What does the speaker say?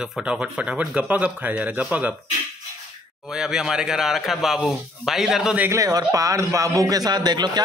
तो फटाफट फटाफट गप्पा गप खाया जा रहा है, गप्पा गप। वही अभी हमारे घर आ रखा है बाबू। भाई इधर तो देख ले, और पार्थ बाबू के साथ देख लो क्या।